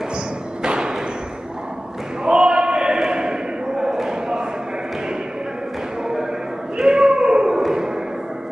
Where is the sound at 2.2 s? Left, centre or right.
Right.